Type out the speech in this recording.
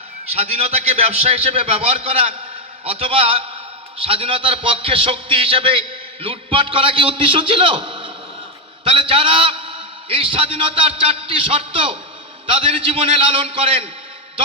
স্বাধীনতাকে ব্যবসা হিসেবে ব্যবহার করা অথবা স্বাধীনতার পক্ষে শক্তি হিসেবে লুটপাট করা কি উদ্দেশ্য ছিল? তাহলে যারা এই স্বাধীনতার চারটি শর্ত তাদের জীবনে লালন করেন।